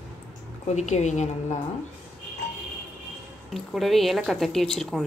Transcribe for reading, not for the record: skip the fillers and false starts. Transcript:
கொதிக்க வைங்க நல்லா. கூடவே ஏலக்காய் தட்டி வச்சுருக்கோம்.